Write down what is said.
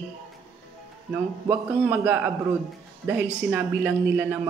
No? Huwag kang mag-a-abroad dahil sinabi lang nila na.